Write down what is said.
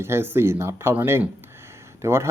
แค่ 4 นัดเท่านั้นเอง แต่ว่าถ้า